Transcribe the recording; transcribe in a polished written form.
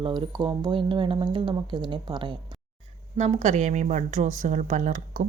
ഒരു കോംബോ എന്ന് വേണമെങ്കിൽ നമുക്കിതിനെ പറയാം. നമുക്കറിയാം, ഈ ബഡ് റോസുകൾ പലർക്കും.